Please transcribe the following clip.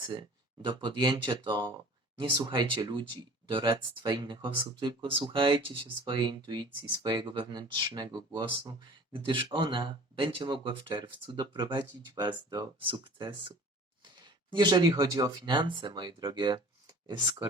Do podjęcia, to nie słuchajcie ludzi, doradztwa innych osób, tylko słuchajcie się swojej intuicji, swojego wewnętrznego głosu, gdyż ona będzie mogła w czerwcu doprowadzić Was do sukcesu. Jeżeli chodzi o finanse, moje drogie Skorpiony,